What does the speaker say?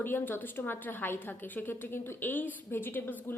Sodium যথেষ্ট মাত্রায় high থাকে। সেক্ষেত্রে কিন্তু এই ভেজিটেবলসগুলো।